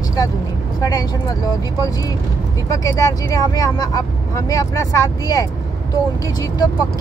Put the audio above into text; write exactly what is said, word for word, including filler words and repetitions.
जिता दूंगी, उसका टेंशन मत लो। दीपक जी, दीपक केदार जी ने हमें हम, अप, हमें अपना साथ दिया है, तो उनकी जीत तो पक्की।